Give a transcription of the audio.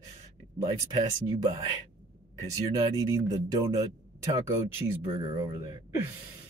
Life's passing you by because you're not eating the donut taco cheeseburger over there.